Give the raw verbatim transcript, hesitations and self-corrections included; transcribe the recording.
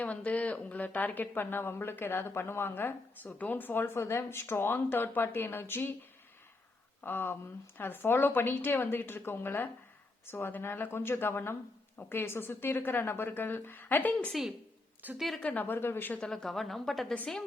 வந்து உங்களை டார்கெட் பண்ண வம்புக்கு ஏதாவது பண்ணுவாங்க. So don't fall for them. Strong third party energy, அது ஃபாலோ பண்ணிக்கிட்டே வந்துகிட்டு இருக்கு உங்களை. ஸோ அதனால கொஞ்சம் கவனம். ஓகே, ஸோ சுற்றி இருக்கிற நபர்கள், I think, C, சுற்றி இருக்கிற நபர்கள் விஷயத்துல கவனம். But at the same